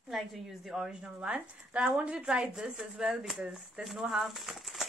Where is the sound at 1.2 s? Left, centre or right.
Centre.